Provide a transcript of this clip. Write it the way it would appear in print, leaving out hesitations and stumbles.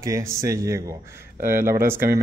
Que se llegó. La verdad es que a mí me